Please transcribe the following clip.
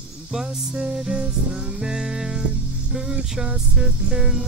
Blessed is the man who trusteth in.